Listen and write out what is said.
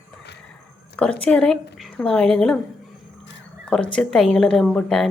കുറച്ചേറെ വാഴകളും കുറച്ച് തൈകൾ, റംബുട്ടാൻ.